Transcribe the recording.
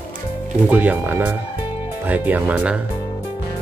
Unggul yang mana, baik yang mana.